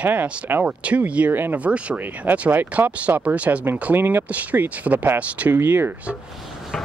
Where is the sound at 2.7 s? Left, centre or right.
Right.